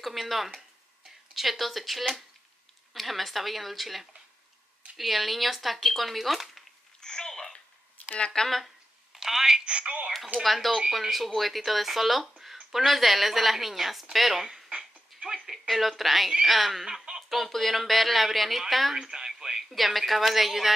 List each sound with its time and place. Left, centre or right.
0.0 s speech: centre
7.0 s babbling: centre
8.2 s speech: centre
8.5 s speech: centre
9.7 s speech: right
10.4 s speech: centre
17.3 s speech: centre
18.9 s speech: centre
19.7 s speech: centre